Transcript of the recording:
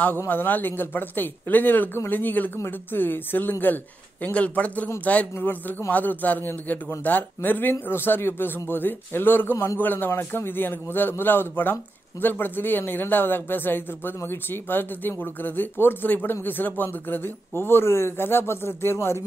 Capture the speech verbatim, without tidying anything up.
ஆகும். அதனால் எங்கள் படத்தை இளைஞர்களுக்கும் இளைஞர்களுக்கும் எடுத்து செல்லுங்கள். எங்கள் படத்திற்கும் தயாரிப்பு நிறுவனத்திற்கும் ஆதரவு தாருங்கள் என்று கேட்டுக்கொண்டார். மெர்வின் ரொசாரியோ பேசும்போது, எல்லோருக்கும் அன்பு கலந்த வணக்கம். இது எனக்கு முதல் முதலாவது படம். முதல் படத்திலே என்னை இரண்டாவதாக பேச அழைத்திருப்பது மகிழ்ச்சி, பதட்டத்தையும் கொடுக்கிறது. போர் திரைப்படம் மிக சிறப்பாக வந்திருக்கிறது. ஒவ்வொரு கதாபாத்திர தேர்வும் அருமையாக.